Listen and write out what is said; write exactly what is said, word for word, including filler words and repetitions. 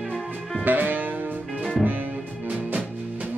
(no speech)